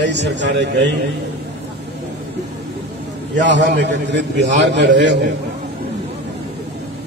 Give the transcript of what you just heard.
कई सरकारें गई या हम एकत्रित बिहार में रहे हों।